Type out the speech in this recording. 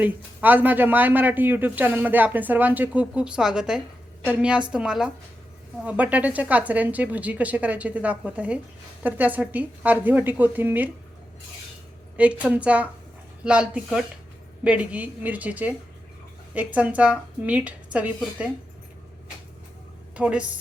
आज माझ्या माय मराठी यूट्यूब चॅनलमध्ये आपल्या सर्वांचे खूप खूप स्वागत आहे. तर मी आज तुम्हाला बटाट्याच्या काचऱ्यांचे भजी कसे करायचे ते दाखवत आहे. तर त्यासाठी अर्धी वाटी कोथिंबीर, एक चमचा लाल तिखट बेडगी मिरचीचे, एक चमचा मीठ चवीपुरते, थोडे.